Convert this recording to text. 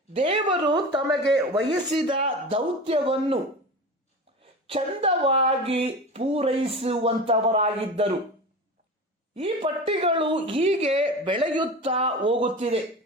ದೇವರು ತಮಗೆ ವಹಿಸಿದ ದೌತ್ಯವನ್ನು ಚಂದವಾಗಿ ಪೂರೈಸುವಂತವರಾಗಿದ್ದರು. ಈ ಪಟ್ಟಿಗಳು ಹೀಗೆ ಬೆಳೆಯುತ್ತಾ ಹೋಗುತ್ತಿದೆ.